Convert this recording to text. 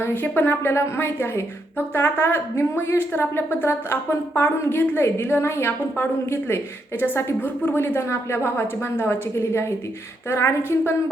हे पण आपल्याला माहिती आहे. फक्त आता निम्म यश तर आपल्या पदरात आपण पाडून घेतलंय, दिलं नाही, आपण पाडून घेतलंय. त्याच्यासाठी भरपूर बलिदान आपल्या भावाची बांधवाची केलेली आहे ती. तर आणखीन पण.